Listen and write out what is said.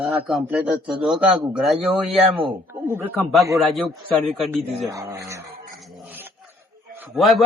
આ કમ્પ્લીટ જ છે, જો કા ઘૂઘરા જેવો યાર મુ. ખંભા ગોળા જેવું શરીર કરી દીધું છે. બોય.